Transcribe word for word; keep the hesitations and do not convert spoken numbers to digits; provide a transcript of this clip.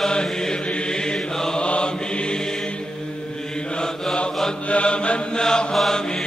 الداهرين آمين. لنتقدمن.